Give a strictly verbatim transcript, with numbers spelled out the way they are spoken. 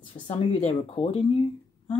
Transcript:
For some of you, they're recording you. Huh?